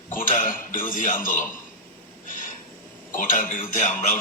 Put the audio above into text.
কোটা বিরোধী আন্দোলন, কোটার বিরুদ্ধে আমরাও।